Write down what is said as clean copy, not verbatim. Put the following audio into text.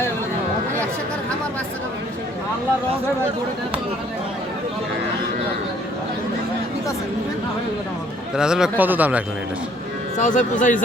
রাসেল ভাই, কত দাম রাখলেন এটা? 485।